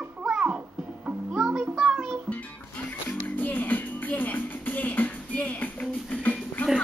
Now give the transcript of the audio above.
Way. You'll be sorry. Yeah.